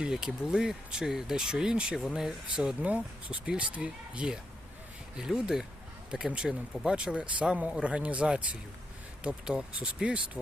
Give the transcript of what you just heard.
Які були, чи дещо інші, вони все одно в суспільстві є. І люди таким чином побачили самоорганізацію, тобто суспільство.